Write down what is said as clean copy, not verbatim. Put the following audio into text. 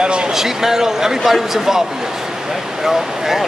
Sheet metal, everybody was involved in this. You know, and